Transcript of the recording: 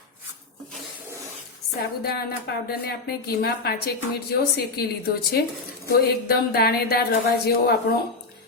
સાબુદાણાના પાવડરને આપણે ઘીમાં 5એક મિનિટ જેવો શેકી લીધો છે, તો એકદમ દાણેદાર રવા જેવો આપણો.